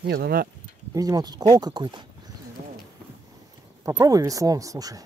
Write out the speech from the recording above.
Нет, она, видимо, тут кол какой-то. Попробуй веслом, слушай.